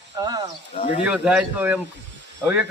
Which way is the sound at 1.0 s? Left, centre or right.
Centre.